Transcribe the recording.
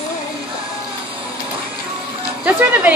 Just for the video.